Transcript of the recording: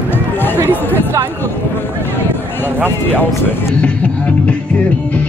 Ich will diesen Künstler angucken. Dann rafft die aus, ey.